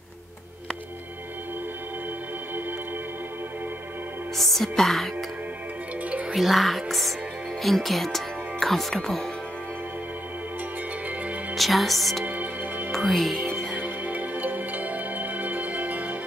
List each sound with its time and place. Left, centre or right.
4.4 s music: centre
6.3 s speech: centre
11.5 s music: centre
12.3 s music: right
12.9 s music: centre
13.7 s music: right